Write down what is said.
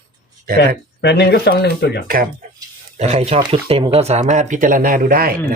แต่ถ้า 81กับ21ตัวเดียว ครับ แต่ใครชอบชุดเต็มก็สามารถพิจารณาดูได้